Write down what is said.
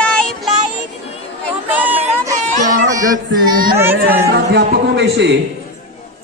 स्वागत है। अध्यापकों में से।